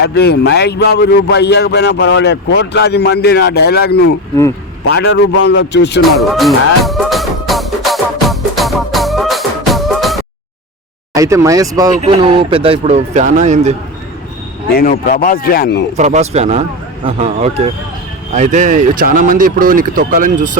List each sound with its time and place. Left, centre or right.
0.0 s a man's voice: left
6.0 s music: centre
11.1 s speech: centre
14.7 s a man's voice: left
16.0 s speech: right